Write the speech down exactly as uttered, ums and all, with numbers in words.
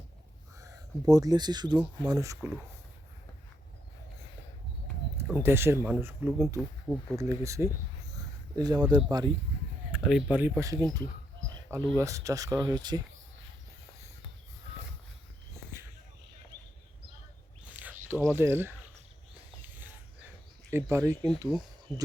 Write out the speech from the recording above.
বদলেছে শুধু মানুষগুলো, দেশের মানুষগুলো কিন্তু খুব বদলে গেছে। এই যে আমাদের বাড়ি, আর এই বাড়ির পাশে কিন্তু আলু গাছ চাষ করা হয়েছে। তো আমাদের এই বাড়ি কিন্তু।